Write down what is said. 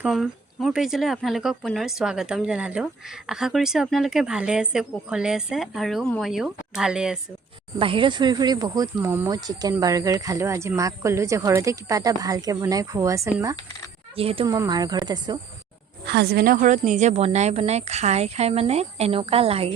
মোৰ পেজলৈ আপোনালোকক পুনৰ স্বাগতম জনালোঁ। আশা কৰিছোঁ আপোনালোকে ভালে আছে, কুশলে আছে আৰু ময়ো ভালে আছোঁ। বাহিৰত ফুৰি ফুৰি বহুত ম'ম', চিকেন বাৰ্গাৰ খালোঁ। আজি মাক ক'লোঁ যে ঘৰতে কিবা এটা ভালকৈ বনাই খুওৱাচোন মা, যিহেতু মই মাৰ ঘৰত আছোঁ। হাজবেণ্ডৰ ঘৰত নিজে বনাই বনাই খাই খাই মানে এনেকুৱা লাগে।